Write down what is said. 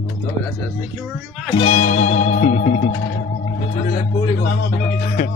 No, gracias. Thank you very much. Mucho público.